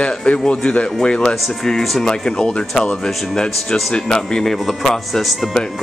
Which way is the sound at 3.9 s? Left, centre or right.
Centre.